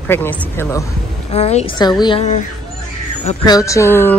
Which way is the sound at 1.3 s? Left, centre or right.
Centre.